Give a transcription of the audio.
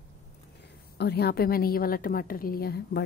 और यहाँ पे मैंने ये वाला टमाटर लिया है बड़ा।